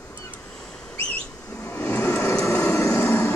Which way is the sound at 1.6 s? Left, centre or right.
Left.